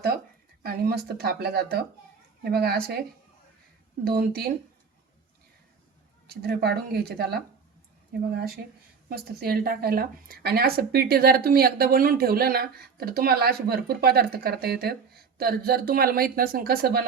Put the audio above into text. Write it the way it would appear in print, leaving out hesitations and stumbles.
आणि मस्त थापलं जातं. हे बघा, असे 2-3 छिद्रे पाडून घ्यायचे त्याला. हे बघा, असे मस्त तेल टाकायला. आणि असं पीठ जर तुम्ही एकदा बनवून ठेवलं ना, तर तुम्हाला असे भरपूर पदार्थ करता येतात. तर जर तुम्हाला माहीत नसेल कसं.